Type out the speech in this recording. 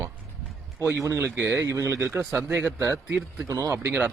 இப்போ இவனுங்களுக்கு இருக்கிற சந்தேகத்தை தீர்த்துக்கணும் அப்படிங்கிற.